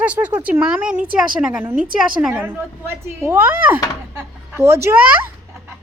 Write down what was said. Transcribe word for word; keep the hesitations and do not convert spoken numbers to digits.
ফ্যাস করছি, মা মেয়ে নিচে আসে না কেন, নিচে আসে না কেন? ও তোজো।